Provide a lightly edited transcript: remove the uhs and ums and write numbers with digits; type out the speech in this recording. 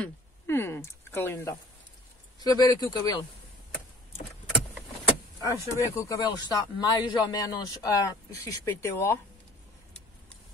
Que linda. Deixa eu ver aqui o cabelo. Deixa eu ver que o cabelo está mais ou menos a XPTO.